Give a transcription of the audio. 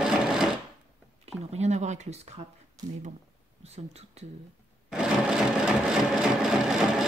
Qui n'ont rien à voir avec le scrap. Mais bon, nous sommes toutes...